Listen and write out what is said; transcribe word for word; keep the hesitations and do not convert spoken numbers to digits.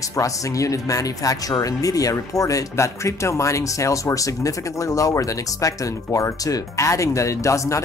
Processing unit manufacturer Nvidia reported that crypto mining sales were significantly lower than expected in quarter two, adding that it does not